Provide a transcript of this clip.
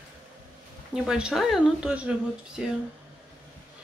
Небольшая, но тоже вот все.